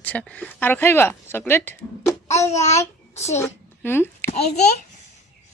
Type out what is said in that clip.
আচ্ছা, আরো খাইবা চকলেট? হুম। এই যে।